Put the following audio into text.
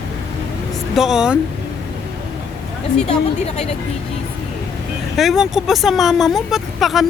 Doon? Kasi dapat di na kayo nag-BGC eh. Ewan ko ba sa mama mo, ba't pa kami